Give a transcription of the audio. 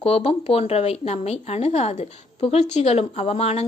கோபம் போன்றவை நம்மை அணுகாது. புகழ்ச்சிகளும் அவமானங்களும்.